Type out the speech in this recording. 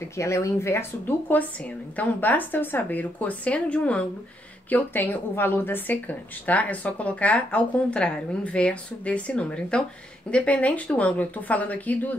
Que ela é o inverso do cosseno. Então, basta eu saber o cosseno de um ângulo que eu tenho o valor da secante, tá? É só colocar ao contrário, o inverso desse número. Então, independente do ângulo, eu tô falando aqui do